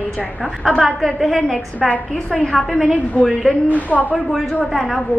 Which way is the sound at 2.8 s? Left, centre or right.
Right.